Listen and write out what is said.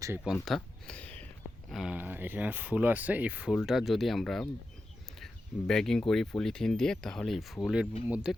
সেই পন্থা। এখানে ফুল আছে, এই ফুলটা যদি আমরা ব্যাগিং করি পলিথিন দিয়ে, তাহলে এই ফুলের মধ্যে।